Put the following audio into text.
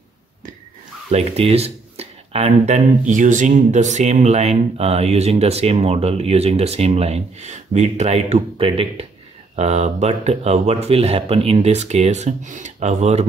like this. And then using the same line, using the same model, using the same line, we try to predict. But what will happen in this case, our